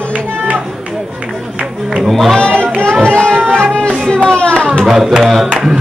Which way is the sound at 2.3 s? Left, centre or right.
Left.